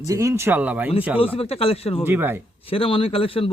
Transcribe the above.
জি ইনশাআল্লাহ ভাই, ইনশাআল্লাহ। মানে এক্সক্লুসিভ একটা কালেকশন হবে। জি ভাই, সেরা মানের কালেকশন।